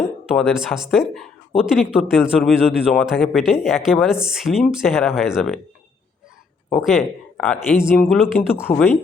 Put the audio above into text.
তোমাদের স্বাস্থ্যের অতিরিক্ত তেল চর্বি যদি জমা থাকে পেটে, একেবারে স্লিম চেহারা হয়ে যাবে। ওকে, আর এই জিমগুলো কিন্তু খুবই।